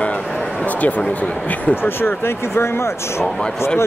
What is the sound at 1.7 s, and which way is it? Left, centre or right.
Speech, left.